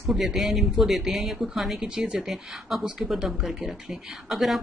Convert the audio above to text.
देते हैं, निमको देते हैं या कोई खाने की चीज़ देते हैं, आप उसके ऊपर दम करके रख लें। अगर आप